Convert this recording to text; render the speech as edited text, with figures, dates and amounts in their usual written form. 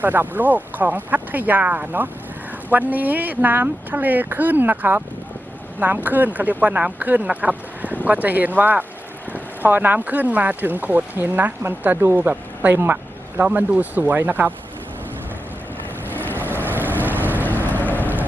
ระดับโลกของพัทยาเนาะ วันนี้น้ำทะเลขึ้นนะครับ น้ำขึ้นเขาเรียกว่าน้ำขึ้นนะครับ ก็จะเห็นว่า พอน้ำขึ้นมาถึงโขดหินนะ มันจะดูแบบเต็มอะแล้วมันดูสวยนะครับ